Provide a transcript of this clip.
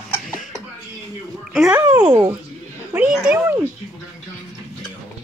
No! What are you doing?